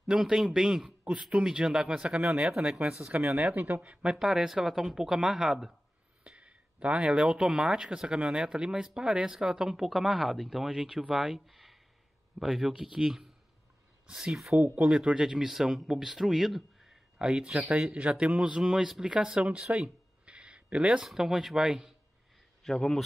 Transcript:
Não tenho bem costume de andar com essa caminhoneta, né? Com essas caminhonetas, então, mas parece que ela tá um pouco amarrada, tá? Ela é automática, essa caminhoneta ali, mas parece que ela tá um pouco amarrada. Então a gente vai ver o que que, se for o coletor de admissão obstruído, aí já temos uma explicação disso aí. Beleza? Então a gente vai, já vamos.